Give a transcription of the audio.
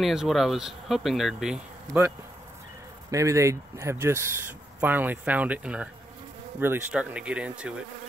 Is what I was hoping there'd be, but maybe they have just finally found it and are really starting to get into it.